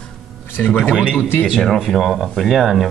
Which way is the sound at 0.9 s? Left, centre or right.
Centre.